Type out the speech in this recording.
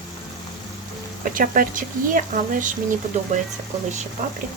Хоча перчик є, але ж мені подобається, коли ще паприка.